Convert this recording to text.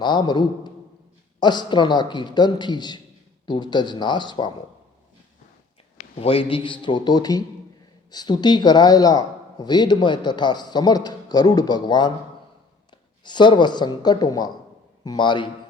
નામરૂપ અસ્ત્રના કીર્તનથી જ તુરત જ નાશ પામો. વૈદિક સ્ત્રોતોથી સ્તુતિ કરાયેલા વેદમય તથા સમર્થ ગરુડ ભગવાન, સર્વ સંકટોમાં મારી